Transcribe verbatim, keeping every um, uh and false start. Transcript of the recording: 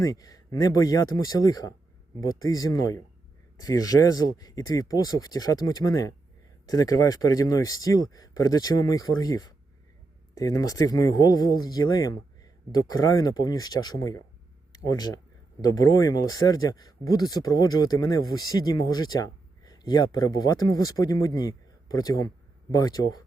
Не боятимуся лиха, бо ти зі мною. Твій жезл і твій посох втішатимуть мене. Ти накриваєш переді мною стіл перед очима моїх ворогів. Ти намастив мою голову єлеєм, до краю наповнюєш чашу мою. Отже, добро і милосердя будуть супроводжувати мене в усі дні мого життя. Я перебуватиму в Господньому дні протягом багатьох.